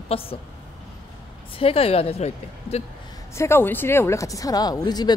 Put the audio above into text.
봤어. 새가 여기 안에 들어있대. 근데 새가 온실에 원래 같이 살아. 우리 집에.